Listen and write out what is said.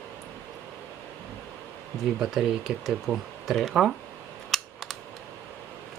Дві батарейки типу 3А.